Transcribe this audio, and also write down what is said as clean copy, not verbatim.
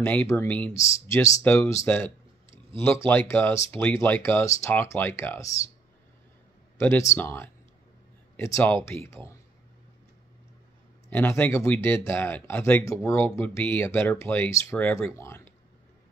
Neighbor means just those that look like us, believe like us, talk like us. But it's not. It's all people. And I think if we did that, I think the world would be a better place for everyone.